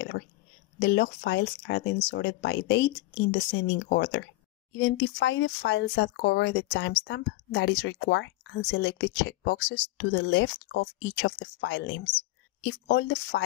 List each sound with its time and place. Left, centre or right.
0.7 s speech: left